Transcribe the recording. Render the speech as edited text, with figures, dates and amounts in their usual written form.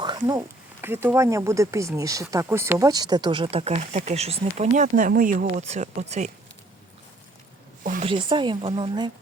Ну, квітування буде пізніше. Так, ось, о, бачите, теж таке щось непонятне. Ми його оцей обрізаємо, воно не.